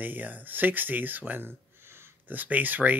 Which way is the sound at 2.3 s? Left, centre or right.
Right.